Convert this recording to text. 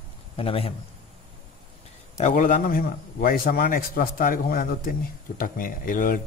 මෙන්න මෙහෙම. දැන් ඔයගොල්ලෝ දන්නවා මෙහෙම y සමාන x ප්‍රස්ථාරය කොහොමද ඇඳොත් එන්නේ? චුට්ටක් මේ A level.